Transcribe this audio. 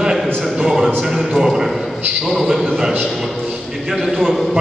Знаєте, це добре, це не добре. Що робити далі? От іде до того.